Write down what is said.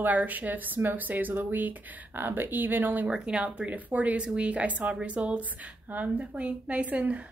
Hour shifts most days of the week, but even only working out 3 to 4 days a week, I saw results. Definitely nice and